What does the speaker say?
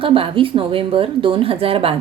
22 November 2022.